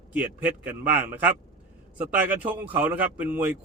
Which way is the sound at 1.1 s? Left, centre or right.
Centre.